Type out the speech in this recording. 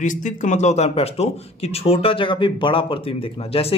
विस्तृत का मतलब होता है दोस्तों कि छोटा जगह पे बड़ा प्रतिबिंब देखना। जैसे।